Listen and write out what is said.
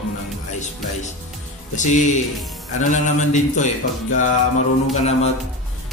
Ng ice splice. Kasi ano lang naman din to eh, pag marunong ka na mag